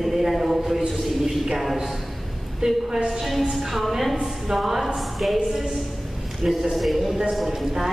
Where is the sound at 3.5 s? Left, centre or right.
Centre.